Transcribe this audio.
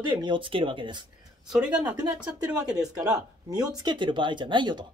で実をつけるわけです。それがなくなっちゃってるわけですから、実をつけてる場合じゃないよと。